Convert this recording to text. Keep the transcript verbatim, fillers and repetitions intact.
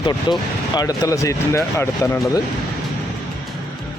തൊട്ടു അടുത്തുള്ള സീറ്റിന്റെ അടുത്താണുള്ളത്.